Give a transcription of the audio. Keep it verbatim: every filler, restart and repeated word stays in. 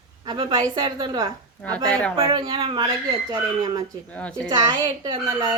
അപ്പൊ പൈസ എടുത്തോണ്ട് വാ. അപ്പൊ എപ്പോഴും ഇങ്ങനെ മടക്കി വെച്ചാലേ ഇനി അമ്മച്ചി ഈ ചായ ഇട്ട് തന്നല്ല.